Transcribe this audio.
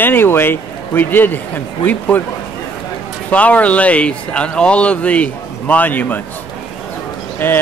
Anyway, we put flower leis on all of the monuments.